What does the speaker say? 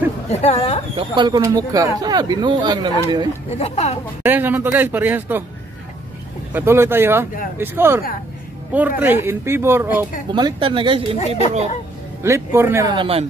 Kapal ko ng mukha. Sa binuang naman niyo eh. Parehas naman to guys, parehas to. Patuloy tayo ha. Score 4-3 in favor of, bumaliktad na guys, in favor of left corner na naman.